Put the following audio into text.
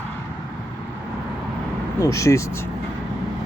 Ну, 6.